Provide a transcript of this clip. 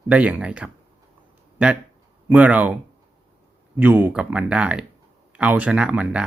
ได้อย่างไงครับ และเมื่อเรา อยู่กับมันได้ เอาชนะมันได้